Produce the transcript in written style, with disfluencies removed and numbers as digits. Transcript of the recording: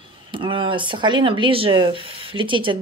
С Сахалина ближе лететь от